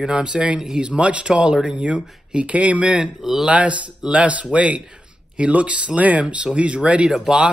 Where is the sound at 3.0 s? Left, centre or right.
Centre.